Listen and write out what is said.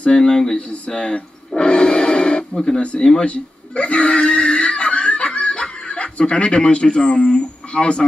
Sign language is, what can I say? Emoji. So can you demonstrate how sign